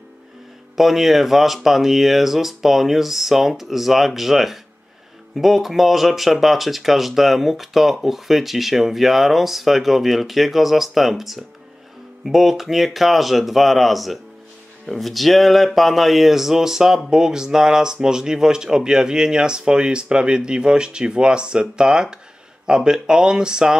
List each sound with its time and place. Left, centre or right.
0.7 s speech: centre